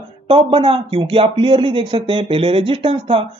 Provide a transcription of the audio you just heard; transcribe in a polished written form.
Top बना, क्योंकि आप क्लियरली देख सकते हैं पहले रेजिस्टेंस था।